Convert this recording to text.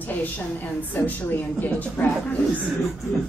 And socially engaged practice.